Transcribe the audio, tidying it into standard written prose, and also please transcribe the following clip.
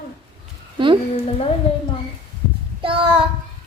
หืม จอ